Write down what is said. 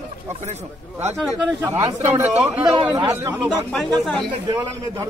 ఒక్క నిమిషం. రాష్ట్రంలో 100 దేవాలయాల మీద.